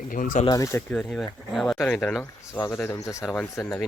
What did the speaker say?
घेऊन चाललो आम्ही चक्कीवर. हे बघा. नमस्कार मित्रांनो, स्वागत आहे तुमचं सर्वांचं नवीन.